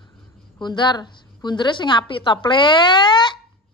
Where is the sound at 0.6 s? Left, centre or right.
Centre.